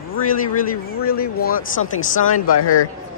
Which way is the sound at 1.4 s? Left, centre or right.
Left.